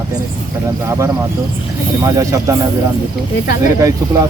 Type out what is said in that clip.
नात्याने सर्वांचा आभार मानतो आणि माझ्या शब्दांना विराम देतो. जरी काही चुकला.